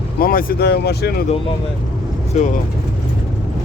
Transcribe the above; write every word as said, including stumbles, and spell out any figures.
Мама сідає в машину до мами цього.